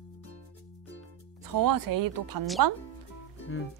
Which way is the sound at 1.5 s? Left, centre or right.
Right.